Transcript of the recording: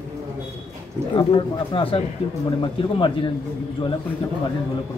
আপনার আশা কিরকম, মানে কিরকম মার্জিনে জয়লাভ করেন, কিরকম মার্জিনে জয়লাভ করবেন?